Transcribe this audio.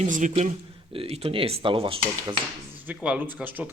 Zwykłym, i to nie jest stalowa szczotka, zwykła ludzka szczotka.